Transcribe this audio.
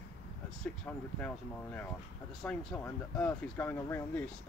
At 600,000 mile an hour. At the same time, the Earth is going around this.